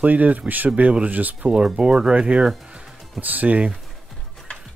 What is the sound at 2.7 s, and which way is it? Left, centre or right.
Music, right.